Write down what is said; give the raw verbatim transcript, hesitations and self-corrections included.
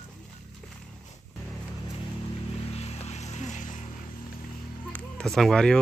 तो संगवारी हो।